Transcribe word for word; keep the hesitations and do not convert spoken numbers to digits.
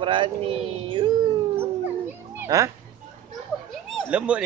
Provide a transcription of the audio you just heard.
Berani. Ha? Lembut.